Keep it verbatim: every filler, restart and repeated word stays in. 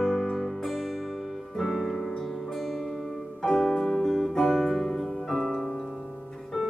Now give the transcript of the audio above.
(no speech)